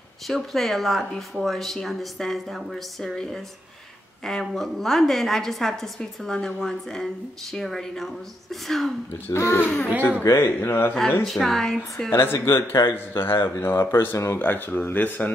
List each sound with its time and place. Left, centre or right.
0.3 s a woman's voice: centre
9.1 s a man's voice: left
9.6 s speech: left
10.3 s a man's voice: left
11.2 s a woman's voice: centre
12.1 s a man's voice: left
14.4 s speech: left